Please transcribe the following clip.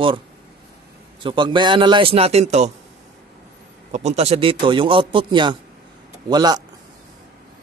So pag may analyze natin to, papunta siya dito, yung output niya, wala.